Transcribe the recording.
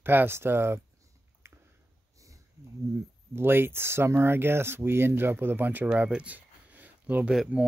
Past late summer, I guess, we ended up with a bunch of rabbits. A little bit more.